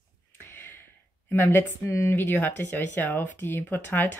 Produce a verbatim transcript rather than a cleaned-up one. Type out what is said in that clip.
In meinem letzten Video hatte ich euch ja auf die Portal